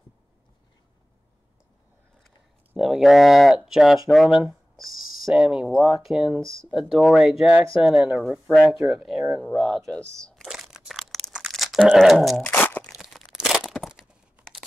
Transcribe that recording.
Then we got Josh Norman, Sammy Watkins, Adoree Jackson, and a refractor of Aaron Rodgers.